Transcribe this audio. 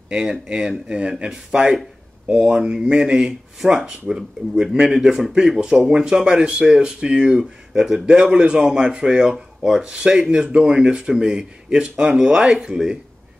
And fight on many fronts with many different people. So when somebody says to you that the devil is on my trail or Satan is doing this to me, it's unlikely